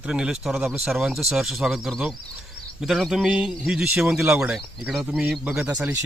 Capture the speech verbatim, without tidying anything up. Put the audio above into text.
मित्र निलेश थोरात आपलं सर्वांचं सहर्ष स्वागत करतो. मित्रांनो, तुम्ही ही जी शेवंती लागवड आहे, इकडं तुम्ही बघत असाल ही.